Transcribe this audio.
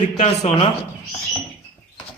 Sonra.